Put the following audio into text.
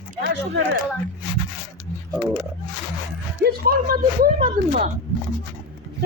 Ha şu karı. Hiç korkmadın, duymadın mı?